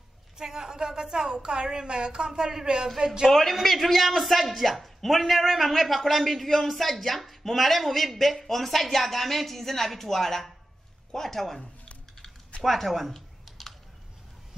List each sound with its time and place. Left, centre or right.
0.4 s a woman's voice: centre
3.3 s speech: centre
12.6 s speech: centre
13.5 s typing: centre